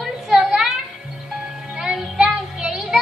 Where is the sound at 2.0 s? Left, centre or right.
Centre.